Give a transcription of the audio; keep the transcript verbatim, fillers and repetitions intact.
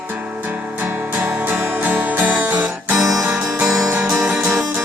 (no speech)